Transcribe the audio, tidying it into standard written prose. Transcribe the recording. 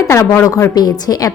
তারা বড় ঘর পেয়েছে।